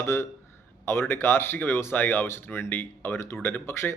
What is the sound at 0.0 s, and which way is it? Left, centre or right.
A man's voice, left.